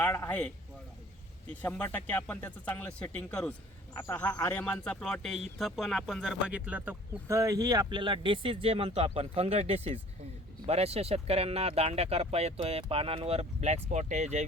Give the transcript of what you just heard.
वाढ आहे ती 100% आपण त्याचं चांगलं सेटिंग करूच. आता हा आर्यमानचा प्लॉट आहे. इथं पण आपण जर बघितलं तर कुठंही आपल्याला डिसीज जे म्हणतो आपण, फंगस डिसीज, बऱ्याचशा शेतकऱ्यांना दांड्या करपा येतोय, पानांवर ब्लॅक स्पॉट आहे, जैविक.